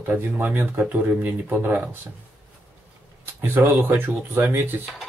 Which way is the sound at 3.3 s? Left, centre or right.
Right.